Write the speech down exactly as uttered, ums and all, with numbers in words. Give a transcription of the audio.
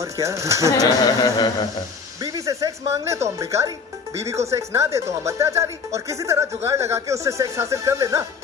और क्या? बीवी से सेक्स मांग ले तो हम भिखारी, बीवी को सेक्स ना दे तो हम अत्याचारी, और किसी तरह जुगाड़ लगा के उससे सेक्स हासिल कर लेना।